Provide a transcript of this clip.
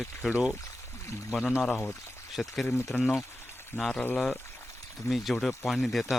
Video बनवणार आहोत. शेतकरी मित्रांनो, नारळाला तुम्ही जेवढं पाणी देता.